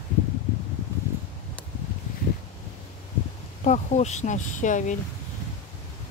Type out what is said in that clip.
Похож на щавель.